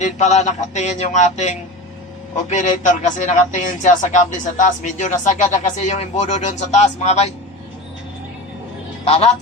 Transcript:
Din pala nakatingin yung ating operator kasi nakatingin siya sa kable sa taas. Medyo nasagad na kasi yung imbudo doon sa taas, mga bay. Tara.